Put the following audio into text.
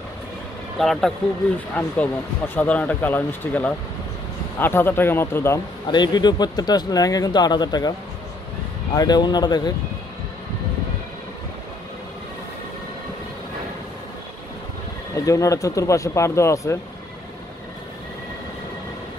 কালারটা খুবই আনকমন, অসাধারণ একটা কালার, মিষ্টি কালার। 8000 টাকা মাত্র দাম। আর এই ভিডিও প্রত্যেকটা লেহেঙ্গা কিন্তু 8000 টাকা। আর এটা ওনাটা দেখে, এই যে ওনারা চতুর্পাশে পার দেওয়া আছে।